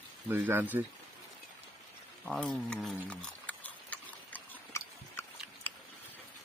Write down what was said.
Mui jansi.